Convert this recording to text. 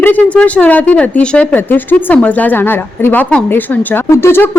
पिंपरी चिंचवड शहरातील अतिशय प्रतिष्ठित समजला जाणारा रिवा फाउंडेशनच्या उद्योजक.